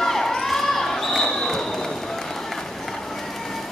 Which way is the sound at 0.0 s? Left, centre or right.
Centre.